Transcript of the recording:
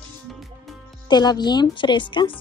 Tela bien fresca.